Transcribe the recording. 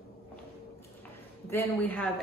Then we have